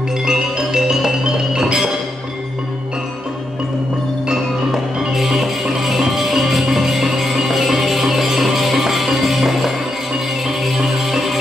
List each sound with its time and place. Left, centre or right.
0.2 s music: centre
5.1 s music: centre